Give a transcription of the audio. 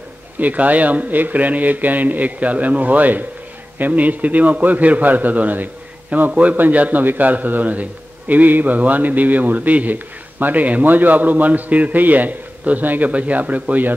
એ કાયમ એક રેની એક કેની એક ચાલુ એમનું હોય, એમની સ્થિતિમાં કોઈ ફેરફાર થતો નથી, એમાં કોઈ પણ જાતનો વિકાર થતો નથી. એવી ભગવાનની દિવ્ય મૂર્તિ છે. માટે એમાં જો આપણું મન સ્થિર થઈ જાય તો શું કે પછી આપણે કોઈ જાત